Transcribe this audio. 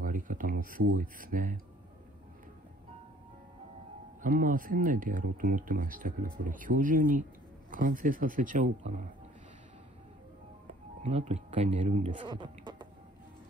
がり方もすごいですね。あんま焦んないでやろうと思ってましたけど、これ今日中に完成させちゃおうかな。この後一回寝るんですけど。